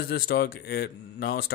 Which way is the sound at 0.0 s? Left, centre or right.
Left.